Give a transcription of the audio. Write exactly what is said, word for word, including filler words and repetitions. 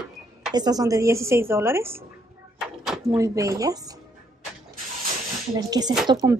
Estas son de dieciséis dólares. Muy bellas. A ver, ¿qué es esto con